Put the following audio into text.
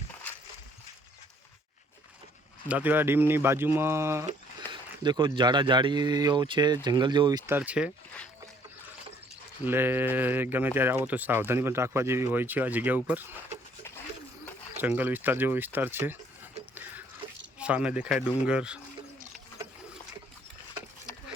દાંતીવાડા ડેમની બાજુમાં દેખો, ઝાડા ઝાડીઓ છે, જંગલ જેવો વિસ્તાર છે. એટલે ગમે ત્યારે આવો તો સાવધાની પણ રાખવા જેવી હોય છે. આ જગ્યા ઉપર જંગલ વિસ્તાર જેવો વિસ્તાર છે. સામે દેખાય ડુંગર.